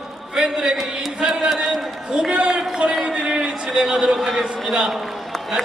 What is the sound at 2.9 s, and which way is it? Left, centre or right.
Speech, centre.